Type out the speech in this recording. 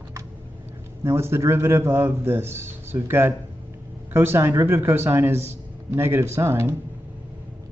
Now what's the derivative of this? So we've got cosine, derivative of cosine is negative sine.